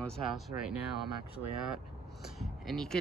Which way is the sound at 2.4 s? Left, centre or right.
Centre.